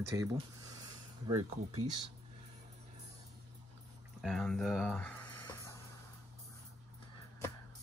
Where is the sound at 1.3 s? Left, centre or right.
Right.